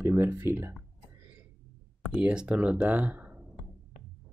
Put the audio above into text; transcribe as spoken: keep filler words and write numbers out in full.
Primer fila. Y esto nos da.